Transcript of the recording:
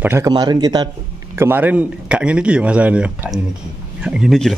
Padahal kemarin gak ngene iki ya, Mas An ya. Gak ngene iki. Gak ngene iki lho.